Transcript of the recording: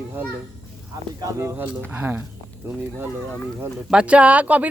ভালো, আমি ভালো। হ্যাঁ। তুমি ভালো, আমি ভালো। বাচ্চা কপি।